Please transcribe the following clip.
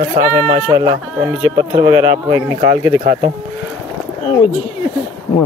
साफ है माशाल्लाह। और नीचे पत्थर वगैरह आपको एक निकाल के दिखाता हूँ। ओ जी।